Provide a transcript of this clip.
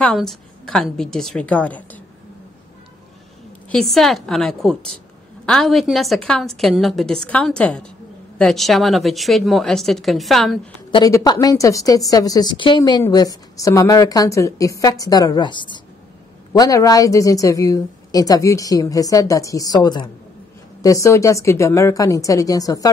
Account can be disregarded. He said, and I quote, "Eyewitness account cannot be discounted." The chairman of a Trademore estate confirmed that the Department of State Services came in with some Americans to effect that arrest. When Arise News interviewed him, he said that he saw them. The soldiers could be American intelligence authorities.